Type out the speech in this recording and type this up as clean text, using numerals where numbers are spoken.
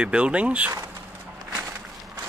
Buildings.